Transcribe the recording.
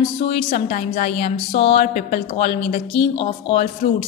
Sweet, sometimes I am sour. People call me the king of all fruits.